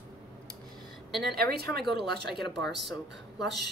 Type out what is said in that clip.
And then every time I go to Lush, I get a bar soap. Lush.